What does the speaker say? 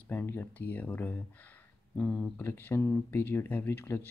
Spend करती है और collection period, average collection.